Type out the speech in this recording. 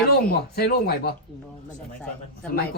โลงบ่ใส่โลงไว้บ่ บ่ไม่ได้ใส่สมัย